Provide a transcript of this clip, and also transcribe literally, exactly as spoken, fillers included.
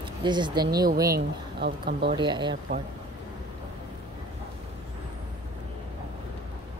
This is the new wing of Cambodia Airport.